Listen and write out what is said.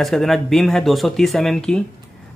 कर देना। बीम है 230 mm की।